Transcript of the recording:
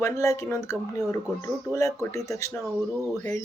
1 lac ಇನ್ನೊಂದು ಕಂಪ್ನಿಯವರು ಕೊಟ್ಟರು. 2 lac ಕೊಟ್ಟಿದ ತಕ್ಷಣ ಅವರು.